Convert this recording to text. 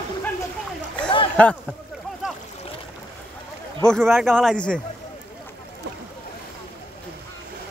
বসু ভাই একটা ফালাই দিছে।